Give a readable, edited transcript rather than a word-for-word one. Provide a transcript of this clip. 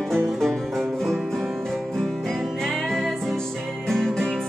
And as his ship beats